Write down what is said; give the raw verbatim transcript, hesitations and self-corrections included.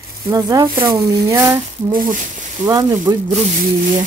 На завтра у меня могут планы быть другие.